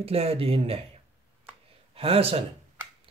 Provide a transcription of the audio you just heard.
مثل هذه الناحية. حسنا.